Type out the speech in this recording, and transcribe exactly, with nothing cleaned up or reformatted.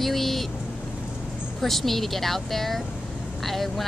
Really pushed me to get out there. I, when